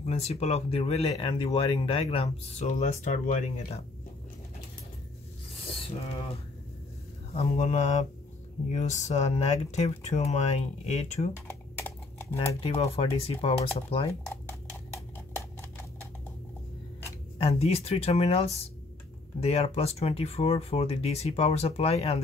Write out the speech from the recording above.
Principle of the relay and the wiring diagram. So let's start wiring it up. So I'm gonna use a negative to my A2, negative of a DC power supply, and these three terminals, they are plus 24 for the DC power supply, and